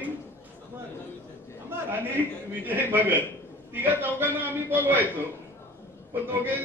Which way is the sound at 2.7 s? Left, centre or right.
Right.